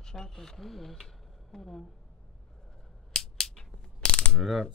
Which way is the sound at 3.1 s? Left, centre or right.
Centre.